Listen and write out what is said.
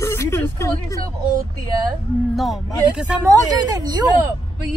You just called yourself old, Tia. No, yes, because I'm older than you. No, but you.